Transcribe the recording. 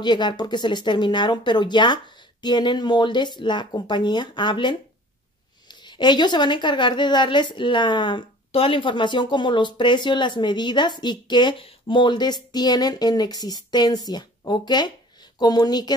Llegar porque se les terminaron, pero ya tienen moldes la compañía, hablen. Ellos se van a encargar de darles toda la información como los precios, las medidas y qué moldes tienen en existencia, ¿ok? Comuníquense.